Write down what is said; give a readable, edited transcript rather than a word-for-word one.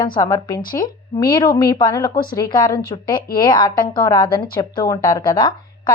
సమర్పించి మీరు మీ పనులకు శ్రీకారం చుట్టే ఏ ఆటంకం రాదని చెప్తూ ఉంటారు కదా.